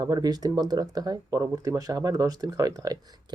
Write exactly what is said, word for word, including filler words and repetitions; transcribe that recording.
আবার বিশ দিন বন্ধ রাখতে হয়, পরবর্তী মাসে আবার দশ দিন খাওয়াইতে হয়।